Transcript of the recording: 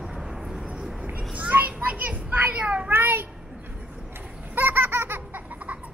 It's shaped like a spider, right?